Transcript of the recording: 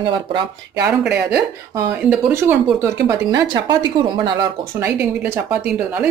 வரப்போறா? யாரும் கிடையாது. இந்த பொரிச்ச குழம்பு பொறுத்த வரைக்கும் பார்த்தீங்கன்னா சப்பாத்திக்கும் ரொம்ப நல்லாயிருக்கும். ஸோ நைட் எங்கள் வீட்டில் சப்பாத்தின்றதுனால.